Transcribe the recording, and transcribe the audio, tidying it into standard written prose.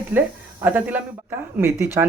घेतले. आता तिला मी बघा मेथी छान.